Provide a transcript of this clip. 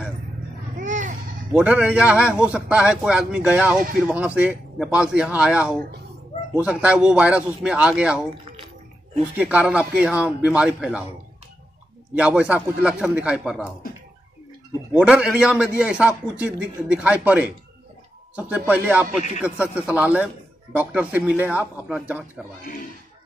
Border area है, हो सकता है कोई आदमी गया हो, फिर वहाँ से नेपाल से यहाँ आया हो, हो सकता है वो वायरस उसमें आ गया हो, उसके कारण आपके यहाँ बीमारी फैला हो या वैसा कुछ लक्षण दिखाई पड़ रहा हो। तो बॉर्डर एरिया में यदि ऐसा कुछ दिखाई पड़े, सबसे पहले आप चिकित्सक से सलाह लें, डॉक्टर से मिलें, आप अपना जांच करवाएं।